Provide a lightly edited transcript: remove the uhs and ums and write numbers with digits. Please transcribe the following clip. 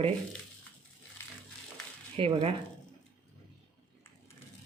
हे बघा.